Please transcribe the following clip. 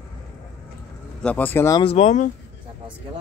Zapaskalarimiz bormi? Zapaskalar.